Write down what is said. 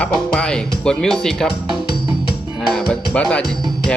ครับออกไปกด music ครับ บาตาจะแถ